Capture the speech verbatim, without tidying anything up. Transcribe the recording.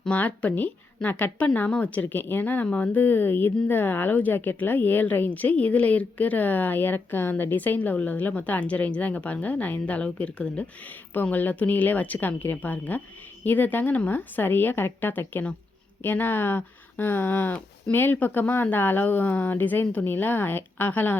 Mark பண்ணி நான் cut பண்ணாமல் வச்சுருக்கேன். ஏன்னா நம்ம வந்து இந்த அளவு ஜாக்கெட்டில் ஏழரை இன்ச்சு, இதில் இருக்கிற இறக்க அந்த டிசைனில் உள்ளதில் மொத்தம் அஞ்சரை இன்ச்சு தான். இங்கே பாருங்கள் நான் எந்த அளவுக்கு இருக்குதுன்னு இப்போ உங்களில் துணியிலே வச்சு காமிக்கிறேன் பாருங்கள். இதை தாங்க நம்ம சரியாக கரெக்டாக தைக்கணும். ஏன்னா மேல் பக்கமாக அந்த அளவு டிசைன் துணியில் அகலம்.